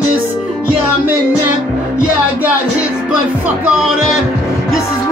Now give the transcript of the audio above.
This, yeah, I'm in that. Yeah, I got hits, but fuck all that. This is